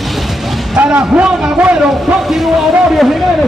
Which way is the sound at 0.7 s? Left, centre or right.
Right.